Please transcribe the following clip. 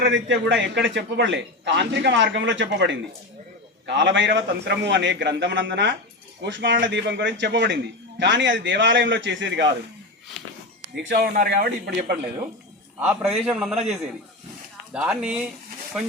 రీత్యా కూడా ఎక్కడ చెప్పబడలే, తాంత్రిక మార్గంలో చెప్పబడింది. కాలభైరవ తంత్రము అనే గ్రంథమునందున కూష్మాండ దీపం గురించి చెప్పబడింది. కానీ అది దేవాలయంలో చేసేది కాదు. దీక్షలో ఉన్నారు కాబట్టి ఇప్పుడు చెప్పట్లేదు. ఆ ప్రదేశం నందున చేసేది. దాన్ని కొంచెం.